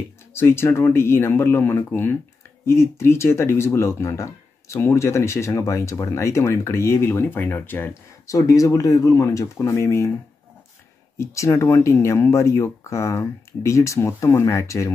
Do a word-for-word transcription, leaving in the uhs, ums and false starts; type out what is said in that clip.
So ఇచ్చినటువంటి ఈ నెంబర్లో మనకు ఇది త్రీ చేత డివిజిబుల్ అవుతుందంట. సో మూడు చేత నిశేషంగా భాగించబడింది. అయితే మనం ఇక్కడ ఏ విలువని ఫైండ్ అవుట్ చేయాలి. So divisibility rule మనం చెప్పుకున్నాం ఏమి, ఇచ్చినటువంటి నెంబర్ యొక్క డిజిట్స్ మొత్తం మనం యాడ్ చేయాలి.